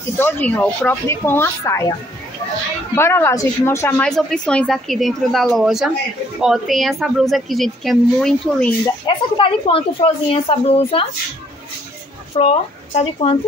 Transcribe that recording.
Aqui todinho, ó, o cropped com a saia. Bora lá, gente, mostrar mais opções aqui dentro da loja. Ó, tem essa blusa aqui, gente, que é muito linda. Essa aqui tá de quanto, Florzinha, essa blusa? Flor, tá de quanto?